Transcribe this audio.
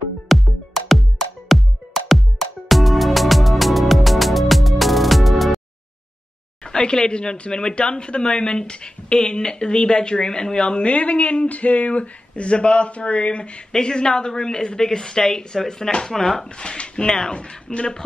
Okay, ladies and gentlemen, we're done for the moment in the bedroom and we are moving into the bathroom. This is now the room that is the biggest state, so it's the next one up. Now, I'm gonna pop